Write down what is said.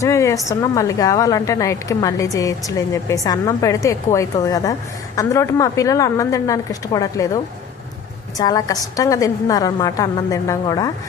చేస్తున్నాం, మళ్ళీ కావాలంటే నైట్కి మళ్ళీ చేయొచ్చులే అని చెప్పేసి. అన్నం పెడితే ఎక్కువ అవుతుంది కదా, అందులో మా పిల్లలు అన్నం తినడానికి ఇష్టపడట్లేదు, చాలా కష్టంగా తింటున్నారనమాట అన్నం తినడం కూడా.